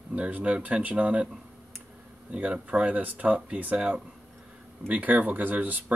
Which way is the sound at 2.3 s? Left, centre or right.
Right.